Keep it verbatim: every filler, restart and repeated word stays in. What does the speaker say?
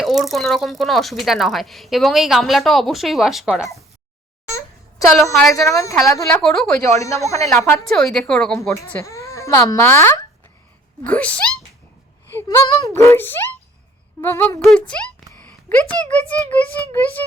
ওর কোনো রকম কোনো অসুবিধা না হয়। এবং এই গামলাটা অবশ্যই ওয়াশ করা। চলো আরেকজন এখন খেলাধুলা করুক। ওই যে অরিন্দম ওখানে লাফাচ্ছে, ওই দেখে ওরকম করছে। মাম্মা ঘুষি, মাম্মাম ঘুষি, মাম্মাম ঘুষি, গুছি গুছি গুছি গুছি।